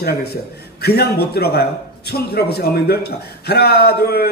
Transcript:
그랬어요. 그냥 못 들어가요. 손 들어보세요, 어머님들. 자, 하나, 둘.